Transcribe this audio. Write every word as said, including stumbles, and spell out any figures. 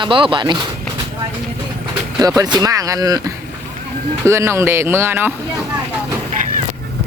บ่บัดนี้ เผื่อเพิ่นสิมากัน เพื่อนน้องเด็กเมื่อเนาะ